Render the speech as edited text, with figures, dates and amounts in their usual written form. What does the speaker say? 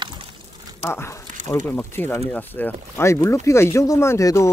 아, 얼굴 막 튀기 난리 났어요. 아니, 물높이가 이 정도만 돼도.